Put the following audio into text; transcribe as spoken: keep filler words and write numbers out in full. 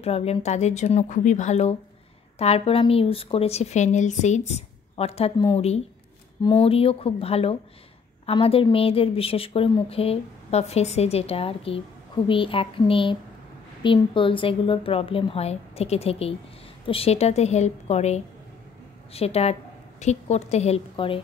Problem তাদের জন্য খুবই ভালো। তারপর আমি ইউজ করেছি ফেনেল সিডস, অর্থাৎ মৌরি। মৌরিও খুব ভালো আমাদের মেয়েদের, বিশেষ করে মুখে বা ফেসে যেটা আর কি খুবই অ্যাকনে, পিম্পলস এগুলোর প্রবলেম হয় থেকে থেকেই, তো সেটাতে হেল্প করে, সেটা ঠিক করতে হেল্প করে।